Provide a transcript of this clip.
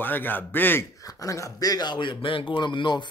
I got big. I done got big out here, man. Going up in North.